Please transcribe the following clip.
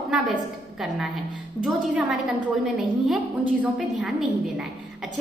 अपना बेस्ट करना है। जो चीजें हमारे कंट्रोल में नहीं है उन चीजों पे ध्यान नहीं देना है। अच्छे।